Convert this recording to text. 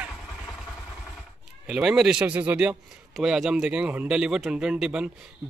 Hello भाई, मैं ऋषभ सिसोदिया। तो भाई आज हम देखेंगे होंडा लीवो 2021।